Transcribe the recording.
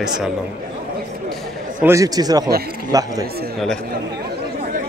يسهل لهم. والله جبت تيسر أخويا، الله يحفظك. الله يحفظك.